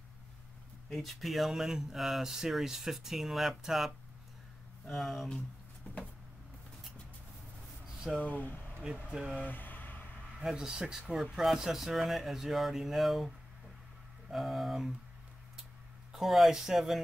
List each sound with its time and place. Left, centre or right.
0.9 s speech: centre
5.9 s vehicle: left
8.2 s speech: left
8.8 s speech: centre
9.4 s a sound: left
10.4 s speech: centre
14.3 s speech: centre
16.1 s speech: centre